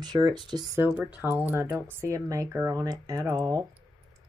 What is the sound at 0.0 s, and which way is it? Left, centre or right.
Speech, centre.